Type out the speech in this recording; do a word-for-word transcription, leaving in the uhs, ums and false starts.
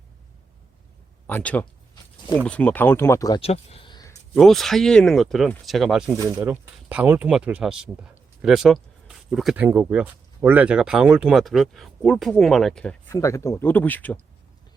많죠? 꼭 무슨 뭐 방울토마토 같죠? 요 사이에 있는 것들은 제가 말씀드린 대로 방울토마토를 사왔습니다. 그래서 이렇게 된 거고요. 원래 제가 방울토마토를 골프공만 이렇게 한다 했던 거죠. 이것도 보십시오.